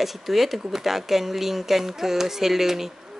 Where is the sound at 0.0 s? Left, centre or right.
Centre.